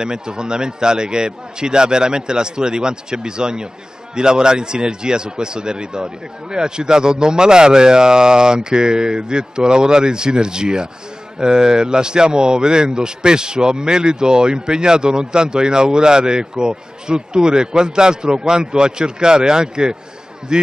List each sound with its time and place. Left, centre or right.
0.0 s speech: right